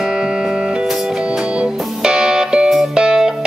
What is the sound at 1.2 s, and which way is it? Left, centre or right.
Music, centre.